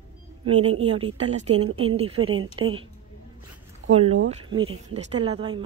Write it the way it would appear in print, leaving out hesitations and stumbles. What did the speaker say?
Miren, y ahorita las tienen en diferente color. Miren, de este lado hay más.